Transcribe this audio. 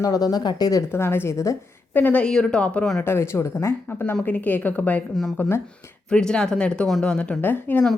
എന്നുള്ളതൊന്ന് cut ചെയ്തെടുത്തതാണ് ചെയ്തത്. പിന്നെ ഈ ഒരു ടോപ്പറുമാണ് കേട്ടോ വെച്ച് കൊടുക്കുന്നത്. അപ്പം നമുക്കിനി കേക്കൊക്കെ നമുക്കൊന്ന് ഫ്രിഡ്ജിനകത്തുനിന്ന് എടുത്ത് കൊണ്ടുവന്നിട്ടുണ്ട്. ഇനി നമുക്ക്.